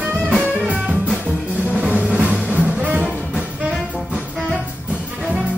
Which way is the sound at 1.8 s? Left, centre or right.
Right.